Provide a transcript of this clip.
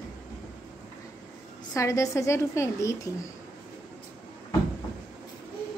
10,500 रुपये दी थी।